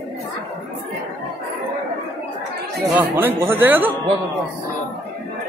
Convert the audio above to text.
বাহ, অনেক বসার জায়গা তো।